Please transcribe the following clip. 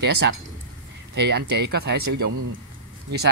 Chẻ sạch thì anh chị có thể sử dụng như sau.